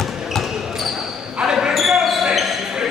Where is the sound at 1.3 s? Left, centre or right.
Centre.